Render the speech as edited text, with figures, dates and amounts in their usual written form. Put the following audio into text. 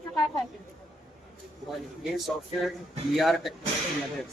काय फायदा? हे सॉफ्टवेअर VR टेक्नॉलॉजीमध्ये.